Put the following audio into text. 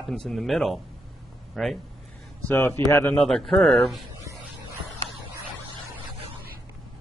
Happens in the middle, right? So if you had another curve,